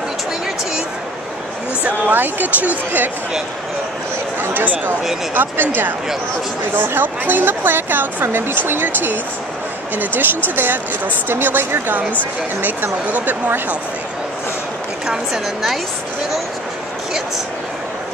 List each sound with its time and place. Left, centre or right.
1.9 s speech: right
4.4 s speech: right
10.5 s speech: right
15.0 s a woman's voice: centre